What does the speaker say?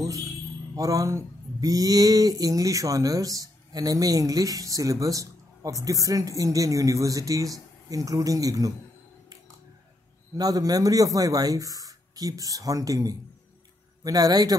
Or on BA English Honours and MA English syllabus of different Indian universities, including IGNOU. Now the memory of my wife keeps haunting me. When I write